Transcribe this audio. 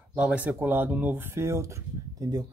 Lá vai ser colado um novo feltro, entendeu?